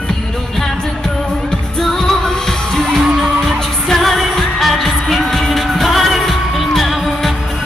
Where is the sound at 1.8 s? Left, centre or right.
Centre.